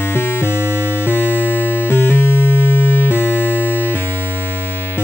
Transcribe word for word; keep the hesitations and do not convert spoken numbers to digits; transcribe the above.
(no speech)